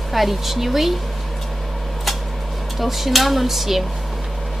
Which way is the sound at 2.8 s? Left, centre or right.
Centre.